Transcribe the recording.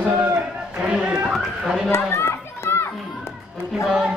47, 48, 49, 50, 51.